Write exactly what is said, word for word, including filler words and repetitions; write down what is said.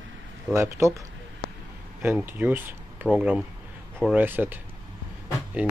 laptop and use program for reset.